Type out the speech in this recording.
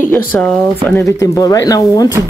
Yourself and everything. But right now we want to